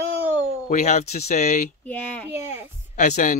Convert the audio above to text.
We have to say yes. Yes. SN.